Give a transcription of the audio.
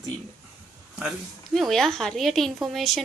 තියෙන්නේ. හරි. මේ ඔයා හරියට ඉන්ෆර්මේෂන්.